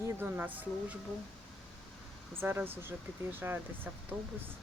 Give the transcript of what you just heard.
Їду на службу. Зараз уже під'їжджає десь автобус.